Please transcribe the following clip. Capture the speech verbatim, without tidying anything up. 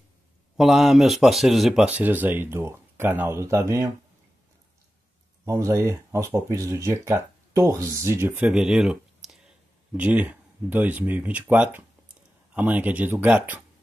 Olá, meus parceiros e parceiras aí do canal do Tavinho. Vamos aí aos palpites do dia quatorze de fevereiro de dois mil e vinte e quatro. Amanhã que é dia do gato.